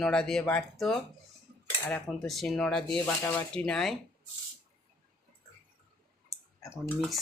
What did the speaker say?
নোড়া দিয়ে বাটতো, আর এখন তো শিলনোড়া দিয়ে বাটাবাটি নাই, এখন।